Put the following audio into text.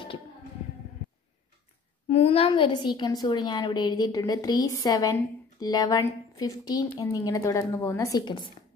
മൂന്നാമതൊരു സീക്വൻസ് കൂടി ഞാനിവിടെ എഴുതിയിട്ടുണ്ട്. 3, 7, 11, 15 എന്നിങ്ങനെ തുടർന്ന് പോകുന്ന സീക്വൻസ്.